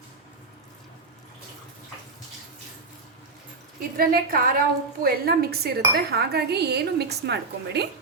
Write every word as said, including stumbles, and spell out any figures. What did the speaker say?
ಇದರಲ್ಲೇ ಖಾರ, ಉಪ್ಪು ಎಲ್ಲ ಮಿಕ್ಸ್ ಇರುತ್ತೆ, ಹಾಗಾಗಿ ಏನು ಮಿಕ್ಸ್ ಮಾಡ್ಕೊಂಬೇಡಿ.